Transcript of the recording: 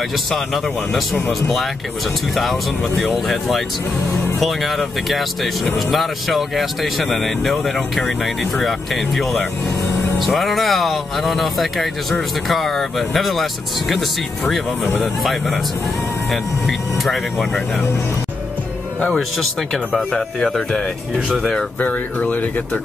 I just saw another one. This one was black. It was a 2000 with the old headlights pulling out of the gas station. It was not a Shell gas station, and I know they don't carry 93 octane fuel there. So I don't know. I don't know if that guy deserves the car, but nevertheless, it's good to see three of them within 5 minutes and be driving one right now. I was just thinking about that the other day. Usually they are very early to get their